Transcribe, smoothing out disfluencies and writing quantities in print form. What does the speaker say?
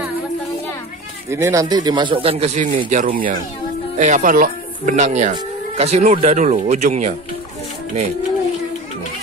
Ini nanti dimasukkan ke sini jarumnya. Benangnya. Kasih ludah dulu ujungnya. Nih. Nih.